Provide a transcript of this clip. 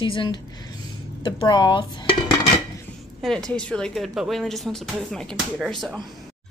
Seasoned the broth, and it tastes really good, but Waylon just wants to play with my computer, so.